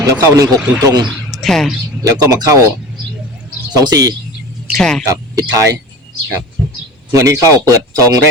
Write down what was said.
แล้วเข้า16ตรง ค่ะ ๆแล้วก็มาเข้า24 ค่ะ ครับปิดท้ายครับงวดนี้เข้าเปิดซองแรก